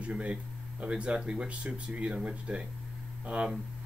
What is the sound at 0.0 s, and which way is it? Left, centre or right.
Speech, right.